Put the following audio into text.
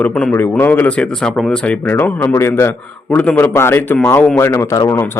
பருப்பு நம்மளுடைய உணவுகளை சேர்த்து சாப்பிடும்போது சரி பண்ணிடும். நம்மளுடைய இந்த உளுத்தம் பருப்பை அரைத்து மாவு மாதிரி நம்ம தரவணும்.